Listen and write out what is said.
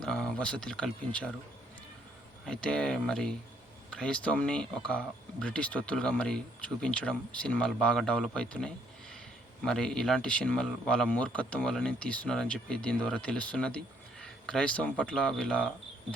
వసతులు కల్పించారు. అయితే మరి క్రైస్తవంని ఒక బ్రిటిష్ తొత్తులుగా మరి చూపించడం సినిమాలు బాగా డెవలప్ అవుతున్నాయి. మరి ఇలాంటి సినిమాలు వాళ్ళ మూర్ఖత్వం వల్లనే తీస్తున్నారని చెప్పి దీని ద్వారా తెలుస్తున్నది. క్రైస్తవం పట్ల వీళ్ళ.